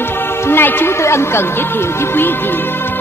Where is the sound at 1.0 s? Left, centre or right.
Left.